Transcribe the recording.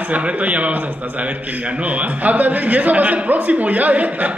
Ese reto ya vamos hasta saber quién ganó, ¿va? Ándale, y eso va a ser próximo ya, ¿eh?